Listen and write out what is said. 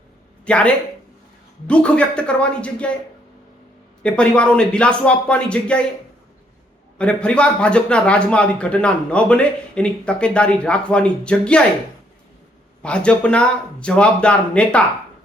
ત્યારે દુઃખ વ્યક્ત કરવાની જગ્યાએ, એ પરિવારોને દિલાસો આપવાની જગ્યાએ અને ફરીવાર ભાજપના રાજમાં આવી ઘટના ન બને એની તકેદારી રાખવાની જગ્યાએ ભાજપના જવાબદાર નેતા.